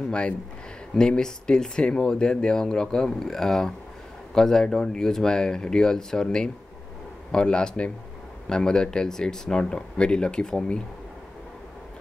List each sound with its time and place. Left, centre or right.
0.1 s speech: centre